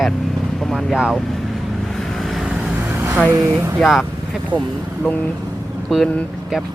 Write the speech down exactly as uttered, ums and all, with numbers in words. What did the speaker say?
ด ประมาณยาว ใครอยากให้ผมลงปืนแก๊ป